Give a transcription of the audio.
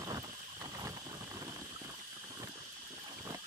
(no speech)